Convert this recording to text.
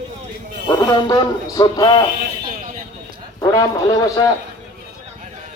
অভিনন্দন, শ্রদ্ধা, প্রণাম, ভালোবাসা।